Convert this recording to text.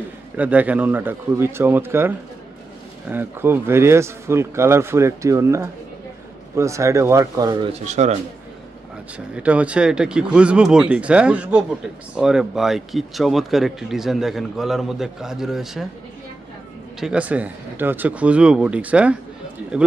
এটা দেখেন ওড়নাটা খুবই চমৎকার, খুব ভেরিয়াস ফুল কালারফুল একটি ওড়না, পুরো সাইডে ওয়ার্ক করা রয়েছে। সরান। আচ্ছা, এটা হচ্ছে, এটা কি খুশবু বুটিক্স? হ্যাঁ, খুশবু বুটিক্স। ওরে ভাই কি চমৎকার একটি ডিজাইন দেখেন, গলার মধ্যে কাজ রয়েছে, ঠিক আছে। এটা হচ্ছে খুশবু বুটিক্স। হ্যাঁ, এগুলো।